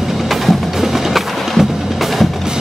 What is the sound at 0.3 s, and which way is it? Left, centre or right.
Music, centre.